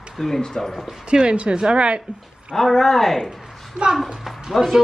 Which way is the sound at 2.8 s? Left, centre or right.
Centre.